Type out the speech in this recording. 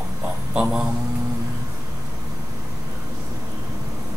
빰빰빰.